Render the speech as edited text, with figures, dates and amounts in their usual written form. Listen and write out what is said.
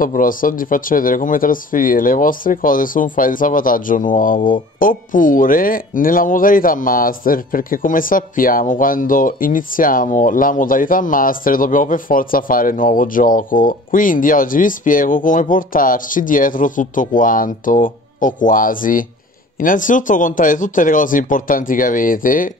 Bros, oggi faccio vedere come trasferire le vostre cose su un file di salvataggio nuovo oppure nella modalità master, perché come sappiamo quando iniziamo la modalità master dobbiamo per forza fare il nuovo gioco. Quindi oggi vi spiego come portarci dietro tutto quanto, o quasi. Innanzitutto contate tutte le cose importanti che avete.